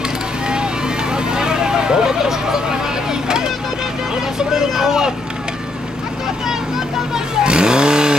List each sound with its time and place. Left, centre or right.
0.5 s vehicle: right
7.4 s vehicle: right